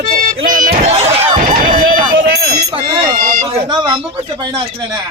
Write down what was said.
இல்ல, நான் மேல ஏற போறேன். நான் வம்பு பிடிச்ச பையனா இருக்கிறேனே.